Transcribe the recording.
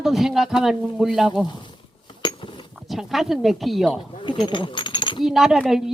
또 생각하면 눈물 나고 참 가슴 맥히요. 그래도 이 나라를.